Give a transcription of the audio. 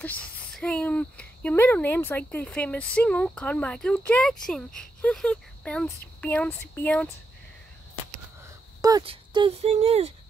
The same, your middle name's like the famous singer called Michael Jackson. Bounce, bounce, bounce. But the thing is,